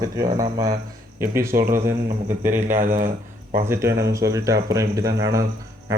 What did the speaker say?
பாசிட்டிவாக நம்ம எப்படி சொல்கிறதுன்னு நமக்கு தெரியல. அதை பாசிட்டிவாக நம்ம சொல்லிவிட்டு அப்புறம் இப்படி தான்.